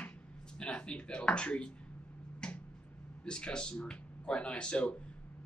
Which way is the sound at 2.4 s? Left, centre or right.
Centre.